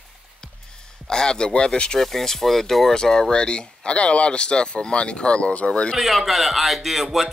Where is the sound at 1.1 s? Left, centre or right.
Centre.